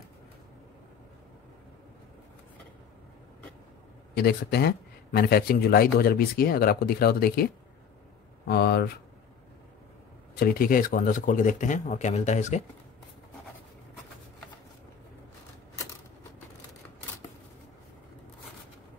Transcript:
ये देख सकते हैं मैन्युफैक्चरिंग जुलाई 2020 की है, अगर आपको दिख रहा हो तो देखिए। और चलिए ठीक है, इसको अंदर से खोल के देखते हैं और क्या मिलता है इसके।